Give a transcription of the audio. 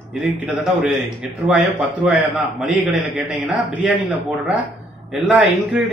இது கிட்டத்தட்ட ஒரு 8 ரூபாயோ 10 ரூபாயோ தான். மளிகை கடையில் கேட்டீங்கன்னா பிரியாணியில் போடுற எல்லா.